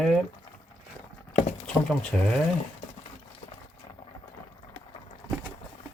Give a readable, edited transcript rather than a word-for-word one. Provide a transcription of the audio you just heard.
청경채.